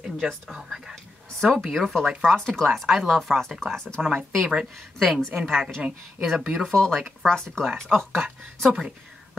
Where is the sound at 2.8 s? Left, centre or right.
Centre.